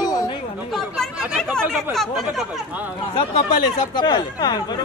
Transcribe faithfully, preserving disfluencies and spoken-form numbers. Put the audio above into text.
नहीं हुआ, नहीं हुआ। अच्छा, couple couple couple couple, सब कपल है, सब कपल है।